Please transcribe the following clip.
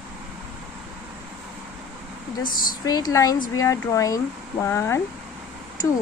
The straight lines we are drawing 1, 2.